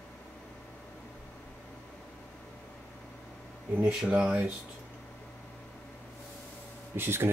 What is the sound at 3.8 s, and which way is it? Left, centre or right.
Speech, centre.